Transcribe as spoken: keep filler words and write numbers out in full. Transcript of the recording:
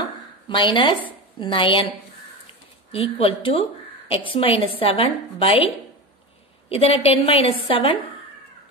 Minus nine equal to x minus seven by இதனை ten minus seven.